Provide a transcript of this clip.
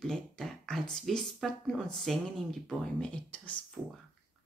Blätter, als wisperten und sängen ihm die Bäume etwas vor.